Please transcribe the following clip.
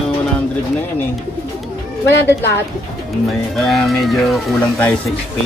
100 na yan eh. 100 lahat. Kaya medyo kulang tayo sa space.